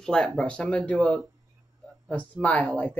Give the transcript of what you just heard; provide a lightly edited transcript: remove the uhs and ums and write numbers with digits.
Flat brush. I'm going to do a smile, I think.